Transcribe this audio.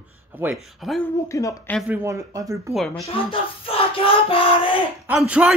Wait, have I woken up every boy in my Shut the fuck up, Annie! I'm trying.